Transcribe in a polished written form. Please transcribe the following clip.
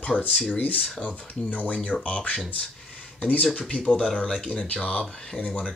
Part series of knowing your options. And these are for people that are like in a job and they want to